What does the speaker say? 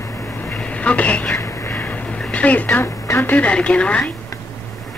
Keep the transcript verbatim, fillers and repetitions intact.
Okay. But please don't don't do that again, all right?